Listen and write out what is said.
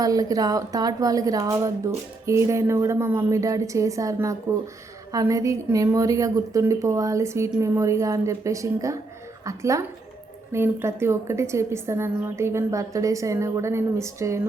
Thought వాళ్ళకి రావద్దు. ఏదైనా కూడా మా మమ్మీ డాడీ చేశారు నాకు అనేది మెమొరీగా గుర్తుండిపోవాలి, స్వీట్ మెమొరీగా అని చెప్పేసి ఇంకా అట్లా నేను ప్రతి ఒక్కటి చేపిస్తాను అన్నమాట. ఈవెన్ బర్త్డేస్ అయినా కూడా నేను మిస్ చేయను.